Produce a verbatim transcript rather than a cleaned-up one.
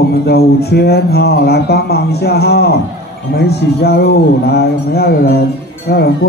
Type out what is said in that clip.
我们的舞圈哈，来帮忙一下哈，我们一起加入，来，我们要有人，要有人过。